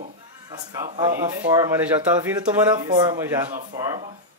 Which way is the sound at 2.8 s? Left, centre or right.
Centre.